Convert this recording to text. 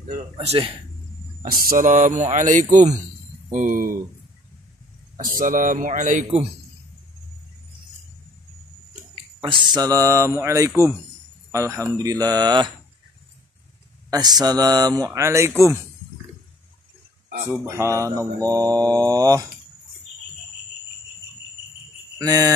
Masih. Assalamualaikum. Assalamualaikum. Assalamualaikum. Alhamdulillah. Assalamualaikum. Subhanallah. Nah.